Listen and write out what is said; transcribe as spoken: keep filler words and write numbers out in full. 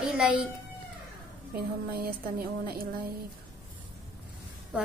Ilaik. Minhum may yastami'una ilaik.